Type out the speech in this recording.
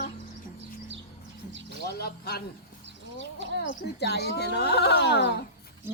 หัวละพัน โอ้คือใจแท้เนาะ